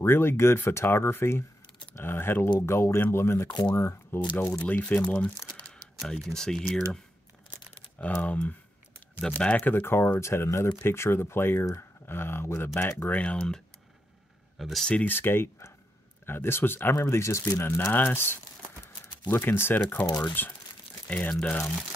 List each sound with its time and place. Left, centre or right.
0.0 s speech: left
4.6 s speech: left
8.0 s speech: centre
9.3 s speech: centre
9.6 s speech: left
13.2 s speech: centre
14.6 s speech: centre
14.9 s speech: centre
15.1 s speech: left
17.6 s speech: left
21.1 s speech: centre